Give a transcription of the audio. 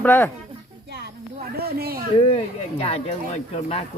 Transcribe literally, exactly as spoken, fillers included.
เลย เออจ้าจะงดจนมา.